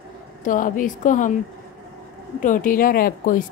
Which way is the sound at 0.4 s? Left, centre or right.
Left.